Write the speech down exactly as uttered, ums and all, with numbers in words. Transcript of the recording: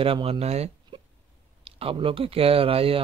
मेरा मानना है। आप लोग का क्या राय है?